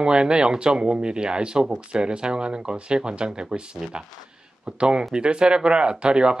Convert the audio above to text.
경우에는 0.5mm isovoxel을 사용하는 것이 권장되고 있습니다. 보통 middle cerebral artery와